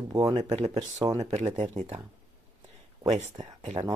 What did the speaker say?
Buone per le persone per l'eternità. Questa è la